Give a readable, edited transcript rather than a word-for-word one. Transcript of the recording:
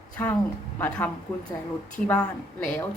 ช่างมาทำกุญแจรถที่บ้านแล้ว